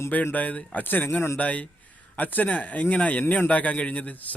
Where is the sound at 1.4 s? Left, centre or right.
Left.